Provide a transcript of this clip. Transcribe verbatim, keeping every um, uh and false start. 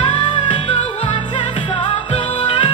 Out of the water, saw the world.